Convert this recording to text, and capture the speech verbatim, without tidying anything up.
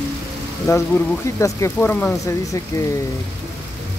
Las burbujitas que forman se dice que